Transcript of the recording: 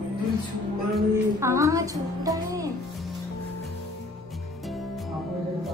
ആ ചൂടാണ്.